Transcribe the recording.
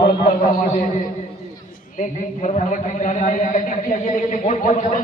Leg forward leg के खिलाड़ी ने कटिंग किया, ये देखिए बहुत।